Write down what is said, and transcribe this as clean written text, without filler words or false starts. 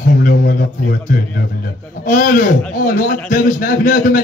حول ولا قوة إلا بالله. الو. الو، دابج مع بنادم.